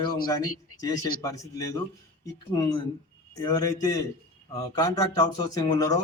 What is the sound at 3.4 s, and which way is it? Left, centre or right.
A man's voice, centre.